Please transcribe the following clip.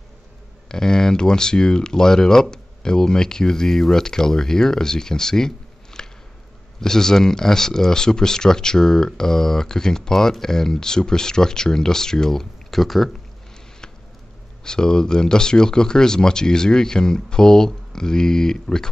And once you light it up, it will make you the red color here, as you can see. This is an superstructure cooking pot and superstructure industrial cooker. So the industrial cooker is much easier. You can pull the